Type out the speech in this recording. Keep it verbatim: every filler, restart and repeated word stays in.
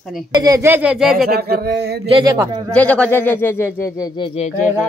जय जय जय जय जय जय जय जय जय जय जय जय जय जय जय जय जय।